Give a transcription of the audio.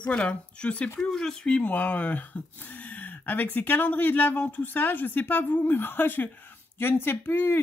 Voilà, je sais plus où je suis, moi. Avec ces calendriers de l'Avent, tout ça, je sais pas vous, mais moi, je ne sais plus.